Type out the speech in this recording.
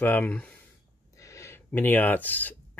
MiniArt's